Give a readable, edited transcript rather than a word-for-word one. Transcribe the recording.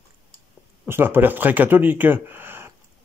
Ça n'a pas l'air très catholique.